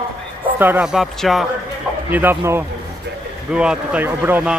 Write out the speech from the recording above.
Stara babcia. Niedawno była tutaj obrona.